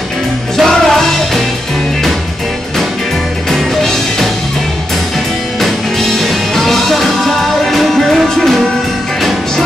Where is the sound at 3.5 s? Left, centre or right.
Centre.